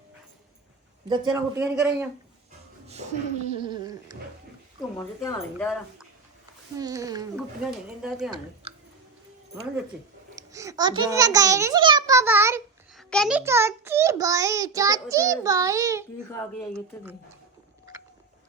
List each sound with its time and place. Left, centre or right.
1.0 s a child's voice: centre
2.8 s a sound: right
4.9 s speech: centre
6.7 s a child's voice: centre
8.6 s a sound: centre
10.3 s a child's voice: centre